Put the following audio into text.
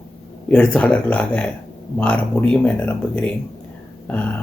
எழுத்தாளர்களாக மாற முடியும் என நம்புகிறேன்.